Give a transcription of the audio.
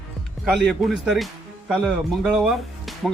काल 19 तारीख, काल मंगळवार.